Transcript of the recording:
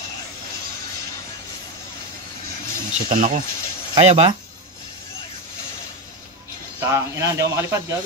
Sitan ako. Kaya ba? Tang ina, hindi ako makalipad. Gago.